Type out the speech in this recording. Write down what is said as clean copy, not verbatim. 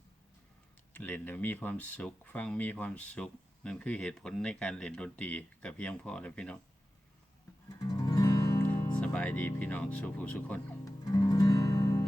เล่นแล้วมีความสุข ฟังมีความสุข นั่นคือเหตุผลในการเล่นดนตรีก็เพียงพอแล้วพี่น้อง สบายดีพี่น้องสู่ผู้สุคน